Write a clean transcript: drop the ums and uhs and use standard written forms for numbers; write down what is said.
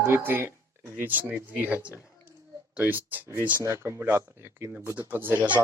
Робити вічний двигатель, то есть вічний акумулятор, який не буде підзаряджати.